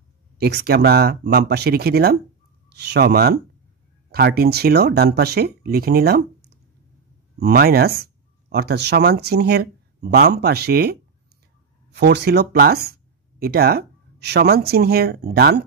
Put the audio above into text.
এক্সকে আমরা বাম পাশে রেখে দিলাম, সমান 13 ছিল ডান পাশে লিখে নিলাম, মাইনাস অর্থাৎ সমান চিহ্নের বাম পাশে 4 ছিল প্লাস, এটা সমান চিহ্নের ডান।